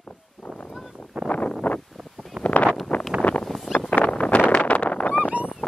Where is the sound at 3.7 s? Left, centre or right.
Left.